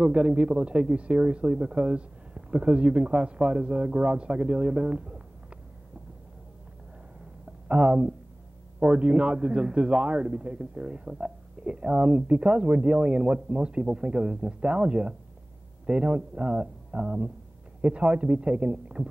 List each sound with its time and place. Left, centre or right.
0.0 s a man's voice: centre
7.6 s a man's voice: centre